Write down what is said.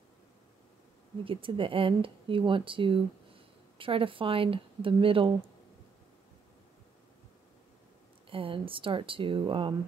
When you get to the end, you want to try to find the middle and start to